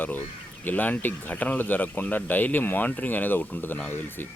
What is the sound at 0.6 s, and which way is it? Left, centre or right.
Speech, left.